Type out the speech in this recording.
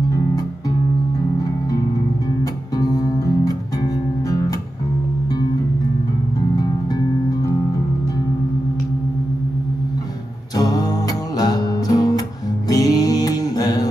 To lato minęło.